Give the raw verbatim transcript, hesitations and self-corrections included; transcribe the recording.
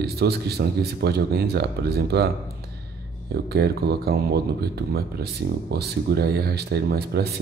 Todos que estão aqui você pode organizar. Por exemplo, ah, eu quero colocar um modo não perturbe mais para cima, eu posso segurar e arrastar ele mais para cima.